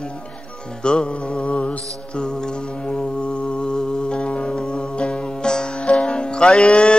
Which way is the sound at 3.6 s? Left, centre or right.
Centre.